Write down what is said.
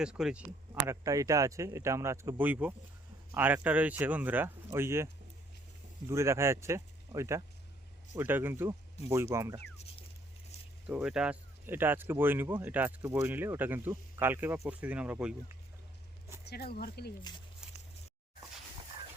শেষ করেছি। আর একটা এটা আছে, এটা আমরা আজকে বইব। আর একটা রয়েছে বন্ধুরা, ওই যে দূরে দেখা যাচ্ছে ওইটা কিন্তু বইব আমরা। তো এটা আজকে বই নিব। এটা আজকে বই নিলে ওটা কিন্তু কালকে বা পরশু দিন আমরা বইব। সেটা ঘরকে নিয়ে যাবো।